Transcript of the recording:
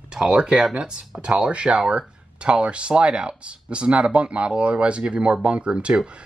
Taller cabinets, a taller shower, taller slide outs. This is not a bunk model, otherwise it'll give you more bunk room too.